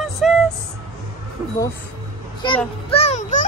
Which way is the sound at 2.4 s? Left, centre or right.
Centre.